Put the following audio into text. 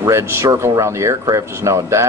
Red circle around the aircraft is now a dash.